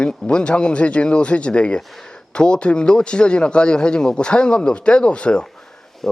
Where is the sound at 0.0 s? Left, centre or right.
Centre.